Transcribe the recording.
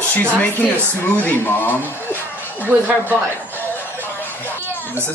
She's making a smoothie, Mom. With her butt. This is.